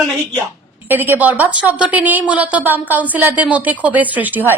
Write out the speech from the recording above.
नहीं किया। এদিকে বরবাদ শব্দটি নিয়েই মূলত বাম কাউন্সিলরদের মধ্যে ক্ষোভের সৃষ্টি হয়।